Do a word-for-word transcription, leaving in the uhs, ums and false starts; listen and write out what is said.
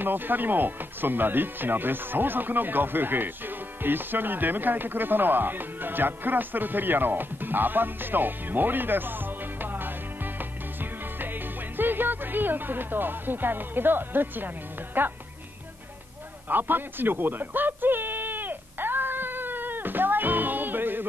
のふたりもそんなリッチな別荘族のご夫婦。一緒に出迎えてくれたのはジャック・ラッセル・テリアのアパッチとモリです。水上スキーをすると聞いたんですけど、どちらの犬ですか？アパッチの方だよ。アパッチ、あー、かわいい。